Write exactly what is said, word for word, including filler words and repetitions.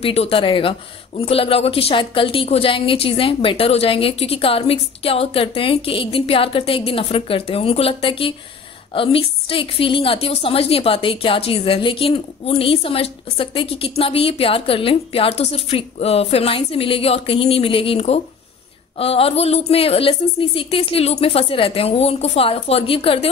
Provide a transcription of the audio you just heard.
Repeat होता रहेगा। उनको लग रहा होगा कि शायद कल ठीक हो जाएंगे, चीज़ें बेटर हो जाएंगे, क्योंकि कार्मिक क्या करते हैं कि एक दिन प्यार करते हैं, एक दिन नफरत करते हैं। उनको लगता है कि मिक्स्ड एक फीलिंग आती है, वो समझ नहीं पाते क्या चीज़ है, लेकिन वो नहीं समझ सकते कि कितना भी ये प्यार कर लें, प्यार तो सिर्फ फेमिनाइन से मिलेगी और कहीं नहीं मिलेगी इनको। और वो लूप में लेसन्स नहीं सीखते, इसलिए लूप में फंसे रहते हैं। वो उनको फॉरगिव कर दे।